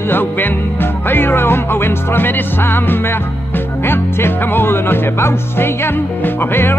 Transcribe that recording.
Og vend. Højre om og venstre med det samme. Hen til kommoden og til bags igen. Og her.